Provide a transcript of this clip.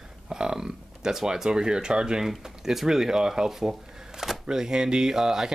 That's why it's over here charging. It's really helpful, really handy.